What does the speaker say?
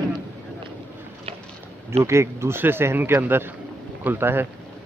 जो कि एक दूसरे सहन के अंदर खुलता है।